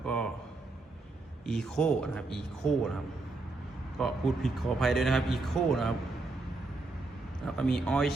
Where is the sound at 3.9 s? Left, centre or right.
Centre.